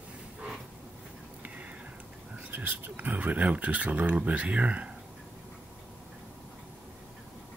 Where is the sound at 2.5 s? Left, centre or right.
Right.